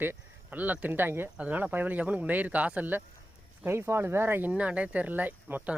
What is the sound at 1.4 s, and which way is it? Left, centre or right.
Speech, right.